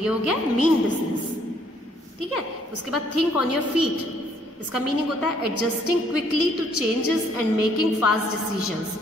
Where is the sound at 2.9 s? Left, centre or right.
Left.